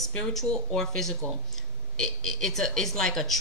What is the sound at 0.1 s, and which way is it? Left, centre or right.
Speech, centre.